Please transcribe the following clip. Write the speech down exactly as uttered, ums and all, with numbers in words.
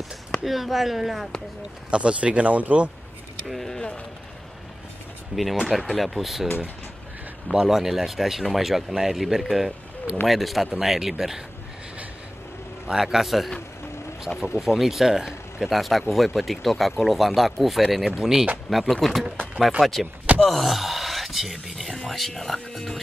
Nu, ba nu, n-a căzut. A fost frig înăuntru? Nu. Bine, măcar că le-a pus uh, baloanele astea și nu mai joacă în aer liber, că nu mai e de stat în aer liber. Hai acasă, s-a făcut fomiță, cât am stat cu voi pe TikTok acolo, v-am dat cufere, nebunii, mi-a plăcut, mai facem. Oh, ce bine e în mașină la călduri.